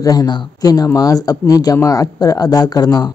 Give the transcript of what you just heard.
रहना, कि नमाज अपनी जमाअत पर अदा करना।